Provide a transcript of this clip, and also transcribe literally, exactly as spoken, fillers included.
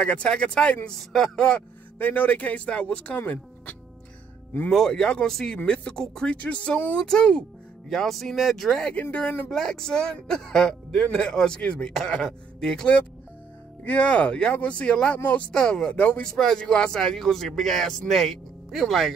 Like Attack of Titans. They know they can't stop what's coming. More, y'all gonna see mythical creatures soon too. Y'all seen that dragon during the Black Sun? During the, oh, excuse me, the eclipse. Yeah, y'all gonna see a lot more stuff. Don't be surprised you go outside, you gonna see a big ass snake. You're like,